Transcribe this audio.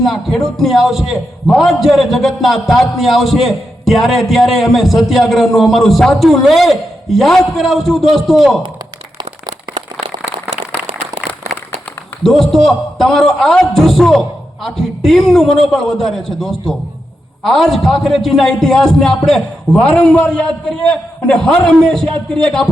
ખેડૂતની આવશે, વાત જ્યારે જગતના તાતની આવશે, ત્યારે ત્યારે અમે સત્યાગ્રહનું અમારું સાચું લોહી યાદ કરાવશું. દોસ્તો, તમારો આ જુસ્સો આખી ટીમનું મનોબળ વધારે છે. દોસ્તો, આજ ખાખરેચીના ઇતિહાસને આપણે વારંવાર યાદ કરીએ અને હર હંમેશ યાદ કરીએ કે.